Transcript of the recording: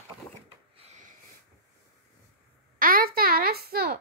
알았다, 알았어.